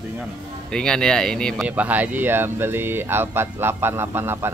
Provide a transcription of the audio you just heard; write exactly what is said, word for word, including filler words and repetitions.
Ringan. Ringan ya. Ini Pak Haji yang beli Alphard delapan delapan delapan.